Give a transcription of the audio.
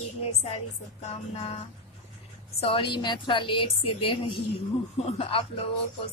ढेर सारी शुभकामना। सॉरी मैं थोड़ा लेट से दे रही हूँ आप लोगों को।